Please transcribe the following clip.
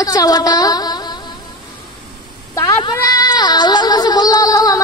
চাওয়াটা। তারপরে আল্লাহর কাছে বললো, আল্লাহ।